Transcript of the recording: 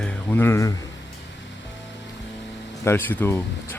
오늘 날씨도 참.